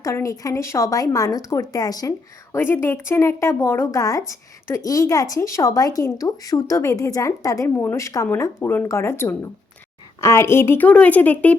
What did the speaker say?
কারণ এখানে সবাই মানত করতে আসেন। ওই যে দেখছেন একটা বড় গাছ, তো এই গাছে সবাই কিন্তু সুতো বেঁধে যান তাদের মনস্কামনা পূরণ করার জন্য। আর এদিকেও রয়েছে দেখতেই।